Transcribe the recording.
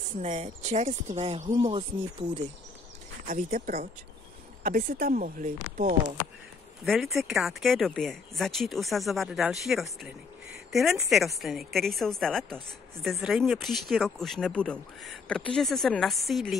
Krásné, čerstvé, humózní půdy. A víte proč? Aby se tam mohly po velice krátké době začít usazovat další rostliny. Tyhle ty rostliny, které jsou zde letos, zde zřejmě příští rok už nebudou, protože se sem nasídlí.